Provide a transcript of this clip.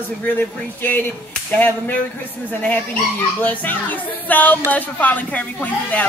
We really appreciate it. Y'all have a Merry Christmas and a Happy New Year. Bless you. Thank you so much for following Curvy Queens of Dallas.